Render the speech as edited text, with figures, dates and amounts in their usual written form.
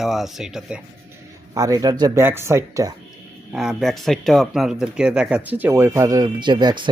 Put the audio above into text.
দেওয়া আছে এটাতে। আর এটার যে ব্যাক সাইডটাও আপনাদেরকে দেখাচ্ছি যে ওয়েফারের যে ব্যাক।